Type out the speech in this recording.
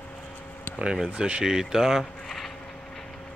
רואים את זה שהיא איתה.